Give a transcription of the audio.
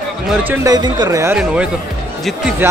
Merchandising कर रहे हैं यार इन्होंने तो, जितनी।